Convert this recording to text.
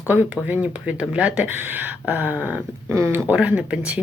Повинні повідомляти органи пенсійного.